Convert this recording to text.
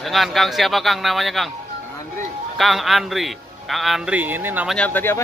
Dengan Kang siapa Kang namanya Kang? Kang Andri. Kang Andri. Kang Andri, ini namanya tadi apa?